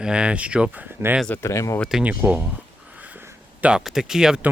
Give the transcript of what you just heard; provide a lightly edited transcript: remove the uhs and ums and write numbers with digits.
щоб не затримувати нікого. Так, такий автомобіль.